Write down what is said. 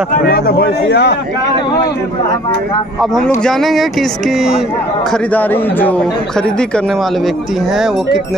अब हम लोग जानेंगे कि इसकी खरीदारी, जो खरीदी करने वाले व्यक्ति हैं वो कितने।